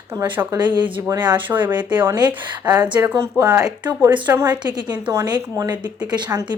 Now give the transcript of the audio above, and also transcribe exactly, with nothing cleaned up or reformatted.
তোমরা সকলেই এই জীবনে আসো। এবার এতে অনেক যেরকম একটু পরিশ্রম হয় ঠিকই, কিন্তু অনেক মনের দিক থেকে শান্তি।